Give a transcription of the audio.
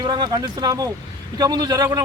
తీవ్రంగా ఖండిస్తున్నాము. ఇక ముందు జరగకుండా.